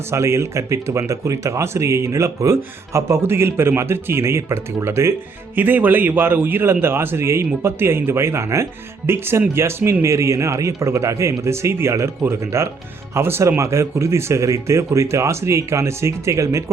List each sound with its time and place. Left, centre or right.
0.1 s speech: right
5.5 s a man's voice: right